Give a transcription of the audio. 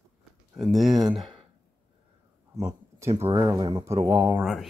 And then temporarily I'm gonna put a wall right